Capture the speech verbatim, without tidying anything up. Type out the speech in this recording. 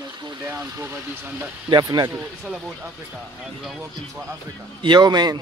Go there and cover this and that. Definitely. So it's all about Africa, and we are working for Africa. Yo, man.